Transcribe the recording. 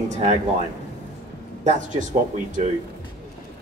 Tagline. That's just what we do.